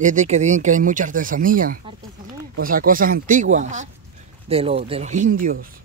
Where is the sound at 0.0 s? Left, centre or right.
Centre.